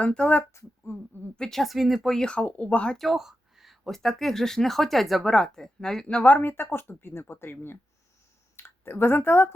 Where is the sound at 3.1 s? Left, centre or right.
Centre.